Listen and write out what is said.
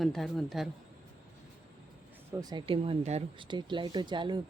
અંધારું અંધારું, સોસાયટીમાં અંધારું, સ્ટ્રીટ લાઇટો ચાલુ.